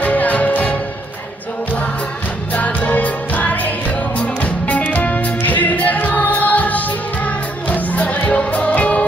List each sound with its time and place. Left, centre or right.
0.0 s music: left
2.5 s music: left